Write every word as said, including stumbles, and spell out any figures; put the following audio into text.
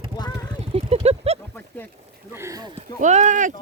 ว้าย เราไปเจ๊กลูกโลก ว้าย.